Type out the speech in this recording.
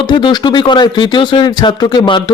মধ্যে দুষ্টুমি করায় তৃতীয় শ্রেণীর ছাত্রকে মারধর।